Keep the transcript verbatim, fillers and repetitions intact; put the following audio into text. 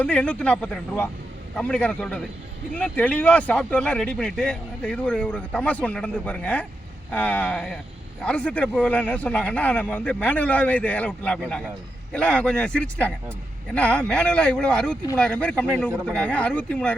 வந்து எண்ணூற்றி நாற்பத்தி ரெண்டு ரூபா கம்பெனிக்காரன் சொல்கிறது. இன்னும் தெளிவாக சாஃப்ட்வேர்லாம் ரெடி பண்ணிவிட்டு, அந்த இது ஒரு ஒரு தமாசு ஒன்று நடந்து பாருங்க. ஆஹ், அரசு தரப்புல என்ன சொன்னாங்கன்னா, நம்ம வந்து மேனுவலாகவே இதை ஏல விட்டலாம் அப்படின்னாங்க. எல்லாம் கொஞ்சம் சிரிச்சிட்டாங்க. ஏன்னா மேனுவலாக இவ்வளோ அறுபத்தி மூணாயிரம் பேர் கம்ப்ளைண்ட் கொடுத்துருக்காங்க. அறுபத்தி மூணாயிரம்.